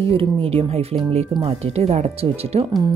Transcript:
ഈ ഒരു medium high ഫ്ലെയിമിലേക്ക് മാറ്റിയിട്ട് ഇത് അടച്ചു വെച്ചിട്ട്.